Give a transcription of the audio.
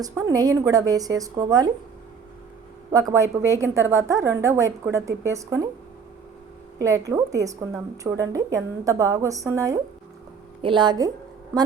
Spoon నెయ్యిని కూడా వేసేసుకోవాలి. ఒకవైపు వేగిన తర్వాత రెండో వైపు కూడా తిప్పేసుకొని ప్లేట్లు తీసుకుందాం. చూడండి ఎంత బాగా వస్తున్నాయో. ఇలాగే.